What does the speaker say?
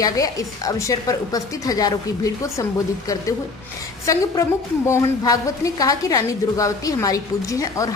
गया। इस अवसर पर उपस्थित हजारों की भीड़ को संबोधित करते हुए संघ प्रमुख मोहन भागवत ने कहा कि रानी दुर्गावती हमारी पूज्य हैं और